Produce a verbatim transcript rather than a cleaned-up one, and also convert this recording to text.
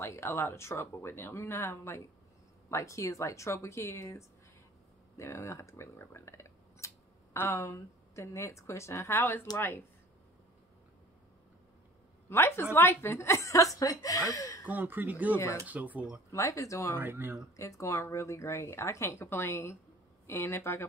Like a lot of trouble with them. You know how like like kids like trouble kids. Then we don't have to really worry about that. Um, the next question: how is life? Life is Life, lifing. Life going pretty good yeah. right so far. Life is doing right now. It's going really great. I can't complain. And if I